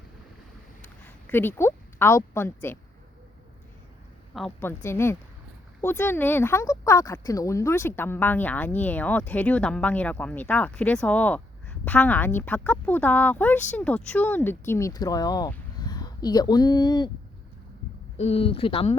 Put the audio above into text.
그리고 아홉 번째는 호주는 한국과 같은 온돌식 난방이 아니에요. 대류 난방이라고 합니다. 그래서 방 안이 바깥보다 훨씬 더 추운 느낌이 들어요. 이게 그 난방.